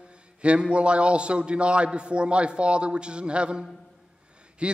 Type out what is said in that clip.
him will I also deny before my Father which is in heaven. He